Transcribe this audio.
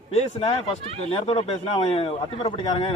பேசினேன், ஃபர்ஸ்ட் நேரத்தோட பேசினேன். அவன் அத்திமரப்பட்டிக்காரங்க.